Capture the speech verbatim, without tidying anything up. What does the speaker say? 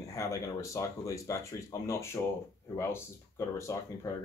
How they're gonna recycle these batteries. I'm not sure who else has got a recycling program.